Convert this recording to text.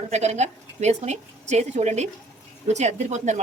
ప్రకారంగా వేసుకుని చేసి చూడండి, రుచి అద్దరిపోతుంది అనమాట.